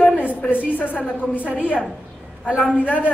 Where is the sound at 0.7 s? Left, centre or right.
Left.